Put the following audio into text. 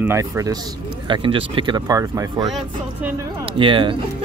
Knife for this. I can just pick it apart with my fork. Yeah, it's so tender, huh? Yeah.